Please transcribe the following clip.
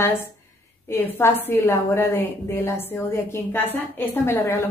Más fácil la hora del aseo de aquí en casa. Esta me la regaló.